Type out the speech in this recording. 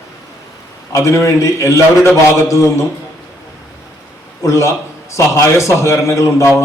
അതിനുവേണ്ടി എല്ലാവരുടെ ഭാഗത്തു നിന്നും ഉള്ള സഹായ സഹകരണങ്ങൾ ഉണ്ടാവണം.